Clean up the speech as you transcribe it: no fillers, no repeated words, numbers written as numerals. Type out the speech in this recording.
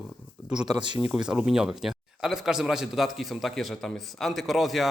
Dużo teraz silników jest aluminiowych, nie? Ale w każdym razie dodatki są takie, że tam jest antykorozja.